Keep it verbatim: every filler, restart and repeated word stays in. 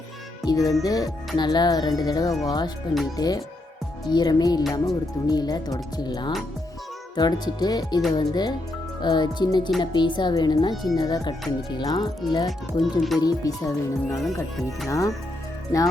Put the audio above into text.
இது வந்து நல்லா ரெண்டு தடவை வாஷ் பண்ணிவிட்டு ஈரமே இல்லாமல் ஒரு துணியில் தொடச்சிடலாம். தொடச்சிட்டு இதை வந்து சின்ன சின்ன பீஸாக வேணும்னா சின்னதாக கட் பண்ணிக்கலாம், இல்லை கொஞ்சம் பெரிய பீஸாக வேணும்னாலும் கட் பண்ணிக்கலாம். நான்.